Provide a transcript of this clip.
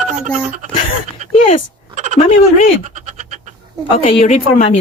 Yes. Mommy will read. Okay, you read for Mommy.